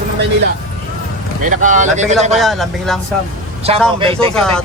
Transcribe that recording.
Ng Maynila. May nakalagay Lambing lang kuya, lambing lang. Sam Sam, okay. Thank you, Versosa.